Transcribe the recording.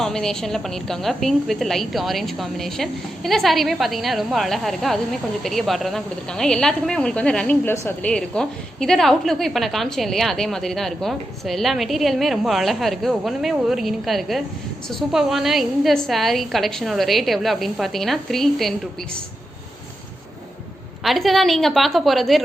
காம்பினேஷனில் பண்ணியிருக்காங்க. Pink with light orange combination. இந்த சாரியுமே பார்த்தீங்கன்னா ரொம்ப அழகாக இருக்குது. அதுவுமே கொஞ்சம் பெரிய பார்டர் தான் கொடுத்துருக்காங்க. எல்லாத்துக்குமே உங்களுக்கு வந்து ரன்னிங் ப்ளவுஸ் அதிலே இருக்கும். இதோட அவுட்லுக்கும் இப்போ நான் காமிச்சேன் இல்லையா, அதே மாதிரி தான் இருக்கும். ஸோ எல்லா மெட்டீரியலுமே ரொம்ப அழகாக இருக்குது. ஒவ்வொன்றுமே ஒவ்வொரு யூனிக்காக இருக்குது. ஸோ சூப்பரான இந்த சாரீ கலெக்ஷனோட ரேட் எவ்வளோ அப்படின்னு பார்த்தீங்கன்னா 310 ருபீஸ். அடுத்ததாக நீங்கள் பார்க்க போகிறது.